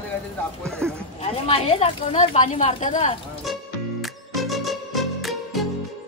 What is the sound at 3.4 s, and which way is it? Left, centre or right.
Music, centre.